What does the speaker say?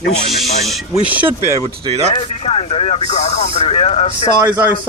We should be able to do that. Yeah, if you can do, that'd be great. I can't believe it. Yeah. Size